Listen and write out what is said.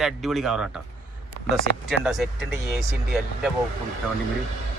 അടിപൊളി കവറാട്ടോ. ഉണ്ടോ? സെറ്റ് ഉണ്ടോ? സെറ്റ് ഉണ്ട്, AC ഉണ്ട്, എല്ലാ വകുപ്പും ഉണ്ട് വണ്ടി.